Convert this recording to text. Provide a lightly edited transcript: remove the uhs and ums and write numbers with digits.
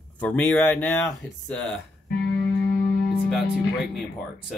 For me right now, it's about to break me apart. So.